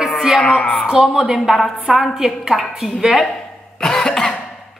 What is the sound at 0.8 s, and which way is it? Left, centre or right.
Speech, centre.